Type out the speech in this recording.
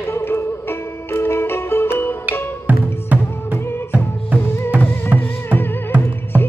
손에 잡는.